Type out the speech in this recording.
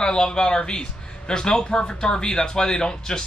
I love about RVs. There's no perfect RV. That's why they don't just